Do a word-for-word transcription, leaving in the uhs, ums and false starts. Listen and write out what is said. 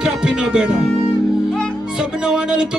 Crap, you know, brother. So me no want a little.